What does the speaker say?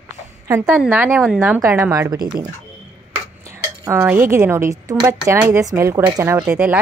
ಅಂತ ನಾನೇ ಒಂದು ನಾಮಕರಣ ಮಾಡಿಬಿಟ್ಟಿದ್ದೀನಿ. ಹೇಗಿದೆ ನೋಡಿ, ತುಂಬ ಚೆನ್ನಾಗಿದೆ, ಸ್ಮೆಲ್ ಕೂಡ ಚೆನ್ನಾಗಿ ಬರ್ತೈತೆ.